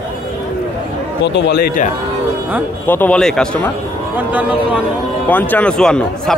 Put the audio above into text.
কত বলে এটা? কত বলে কাস্টমার? 55 54। 55 54।